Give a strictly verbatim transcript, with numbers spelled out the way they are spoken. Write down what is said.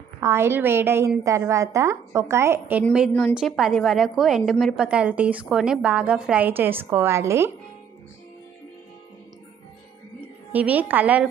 Oil వేడయిన తర్వాత ఒక ఎనిమిది నుంచి పది వరకు ఎండుమిరపకాయలు తీసుకొని బాగా ఫ్రై చేసుకోవాలి. ఇవి కలర్.